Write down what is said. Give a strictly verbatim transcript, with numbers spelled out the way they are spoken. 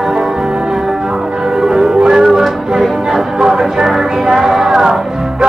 Well, I wouldn't take nothing for a journey now.